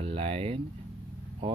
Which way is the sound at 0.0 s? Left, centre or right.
Right.